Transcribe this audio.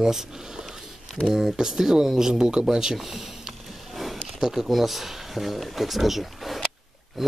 У нас кастрированный нужен был кабанчик, так как у нас, как скажу,